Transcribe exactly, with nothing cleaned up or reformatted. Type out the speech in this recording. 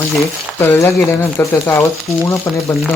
म्हणजे तळला गेल्यानंतर त्याचा आवाज पूर्णपणे बंद.